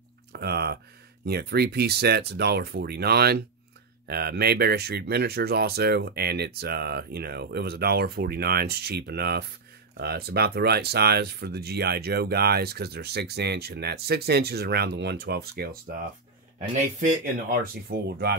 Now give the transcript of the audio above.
You know, three-piece sets, $1.49. Mayberry Street Miniatures also, and it's, you know, it was $1.49. It's cheap enough. It's about the right size for the G.I. Joe guys because they're 6-inch, and that 6 inch is around the 1/12 scale stuff. And they fit in the RC four-wheel drive.